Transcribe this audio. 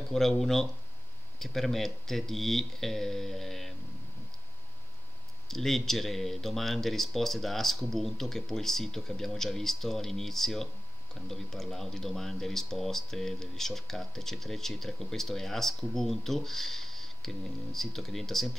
Ancora uno che permette di leggere domande e risposte da Ask Ubuntu, che è poi il sito che abbiamo già visto all'inizio quando vi parlavo di domande e risposte, degli shortcut, eccetera eccetera. Ecco, questo è Ask Ubuntu, che è un sito che diventa sempre